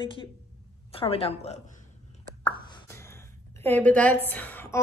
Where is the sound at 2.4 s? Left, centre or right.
Centre.